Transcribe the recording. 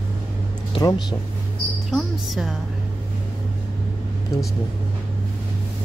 Tromso. Tromsø. Pilsner.